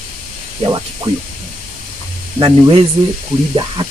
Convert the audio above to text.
Ya Wakikuyu na niweze kulinda haki.